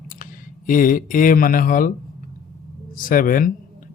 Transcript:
এ মানে হ'ল 7।